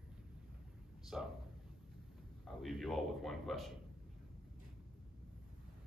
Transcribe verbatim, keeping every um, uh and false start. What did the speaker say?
So, I'll leave you all with one question.